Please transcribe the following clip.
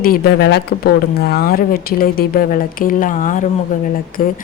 தீப விளக்கு போடுங்க. 6 வெற்றிலை தீப விளக்கு இல்லை 6 முக விளக்கு.